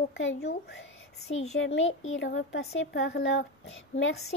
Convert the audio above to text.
Caillou si jamais il repassait par là. Merci.